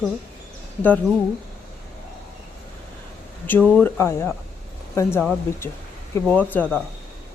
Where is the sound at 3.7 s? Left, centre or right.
Centre.